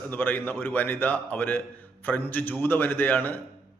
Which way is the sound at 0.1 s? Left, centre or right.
Left.